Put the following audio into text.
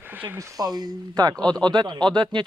Jakby spał i Tak, odetnie.